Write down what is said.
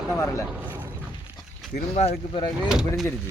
வரல. திரும்ப அதுக்கு பிறகு விடிஞ்சிருச்சு.